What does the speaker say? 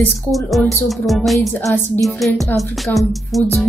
The school also provides us different African foods.